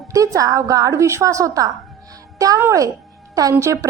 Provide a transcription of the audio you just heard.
मुक्तीचा गाढ विश्वास होता. त्यामुळे त्यांचे.